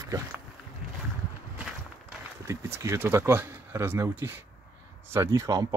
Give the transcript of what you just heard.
To je typický, že to takhle rezne u těch zadních lamp.